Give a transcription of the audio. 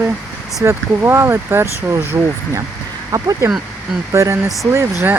Святкували 1 жовтня, а потім перенесли вже.